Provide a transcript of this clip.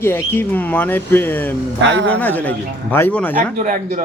কি একই মানে ভাই বোন আছে নাকি? ভাই বোন আছে না? এক জোড়া, এক জোড়া।